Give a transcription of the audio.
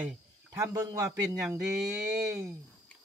ຖາມເບິ່ງວ່າເປັນຫຍັງເດ.